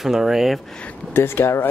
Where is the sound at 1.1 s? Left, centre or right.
Left.